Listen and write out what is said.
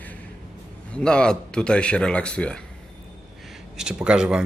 No a tutaj się relaksuje. Jeszcze pokażę Wam.